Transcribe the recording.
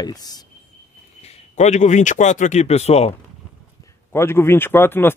Código 24 aqui, pessoal. Código 24 nós